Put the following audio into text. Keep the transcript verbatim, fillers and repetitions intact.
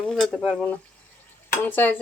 বুঝাতে পারবো না। মন চায়।